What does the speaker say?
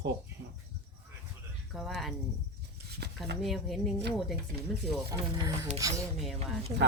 6 เขาว่าอันคันแม่เห็นในงูจังสีมันสิออก116เด้แม่ว่า